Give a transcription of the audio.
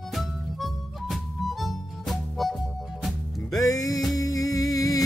Baby.